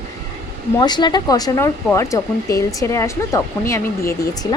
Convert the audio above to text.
মশলাটা কষানোর পর যখন তেল ছেড়ে আসলো তখনই আমি দিয়ে দিয়েছিলাম।